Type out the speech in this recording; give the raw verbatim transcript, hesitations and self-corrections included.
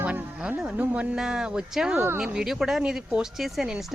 మొన్న అవును, నువ్వు మొన్న వచ్చావు. నేను వీడియో కూడా నీది పోస్ట్ చేశాను.